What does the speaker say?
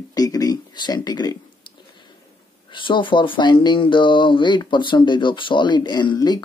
degree centigrade. So for finding the weight percentage of solid and liquid.